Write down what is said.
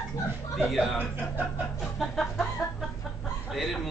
They didn't.